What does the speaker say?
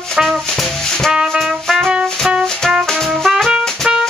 (no speech)